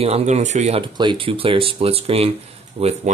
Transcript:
I'm going to show you how to play two-player Splitscreen with one.